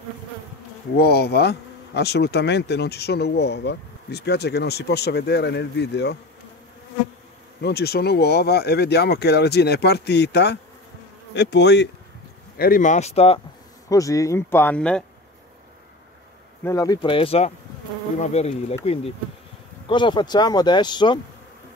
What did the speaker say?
Uova, assolutamente non ci sono uova. Mi spiace che non si possa vedere nel video. Non ci sono uova e vediamo che la regina è partita e poi è rimasta così in panne nella ripresa primaverile. Quindi cosa facciamo adesso?